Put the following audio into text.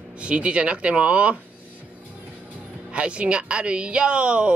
CD じゃなくても配信があるよ。